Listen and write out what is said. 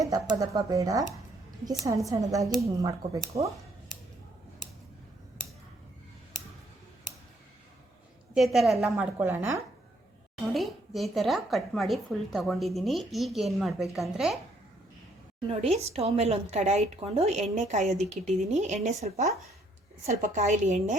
ದಪ್ಪ ದಪ್ಪ ಬೇಡ, ಹೀಗೆ ಸಣ್ಣ ಸಣ್ಣದಾಗಿ ಹಿಂಗೆ ಮಾಡ್ಕೋಬೇಕು. ಇದೇ ಥರ ಎಲ್ಲ ಮಾಡ್ಕೊಳ್ಳೋಣ. ನೋಡಿ, ಇದೇ ಥರ ಕಟ್ ಮಾಡಿ ಫುಲ್ ತಗೊಂಡಿದ್ದೀನಿ. ಈಗ ಏನು ಮಾಡಬೇಕಂದ್ರೆ ನೋಡಿ, ಸ್ಟವ್ ಮೇಲೆ ಒಂದು ಕಡಾಯಿ ಇಟ್ಕೊಂಡು ಎಣ್ಣೆ ಕಾಯೋದಕ್ಕೆ ಇಟ್ಟಿದ್ದೀನಿ. ಎಣ್ಣೆ ಸ್ವಲ್ಪ ಸ್ವಲ್ಪ ಕಾಯಲಿ ಎಣ್ಣೆ.